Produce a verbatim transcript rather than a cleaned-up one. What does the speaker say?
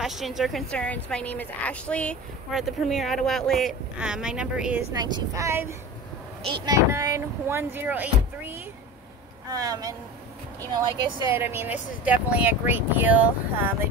Questions or concerns, my name is Ashley. We're at the Premier Auto Outlet. Uh, my number is nine two five, eight nine nine, one zero eight three. Um, and, you know, like I said, I mean, this is definitely a great deal. Um, they